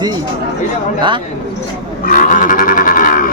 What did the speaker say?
হ্যাঁ।